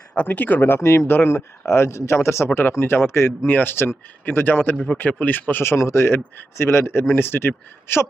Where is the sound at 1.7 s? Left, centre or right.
Left.